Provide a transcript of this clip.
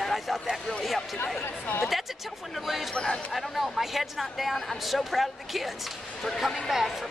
I thought that really helped today. But that's a tough one to lose, but I don't know. My head's not down. I'm so proud of the kids for coming back, for